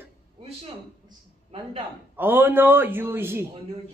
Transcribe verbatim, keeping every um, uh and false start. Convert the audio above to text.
웃음, 만담, 언어 유희. 언어.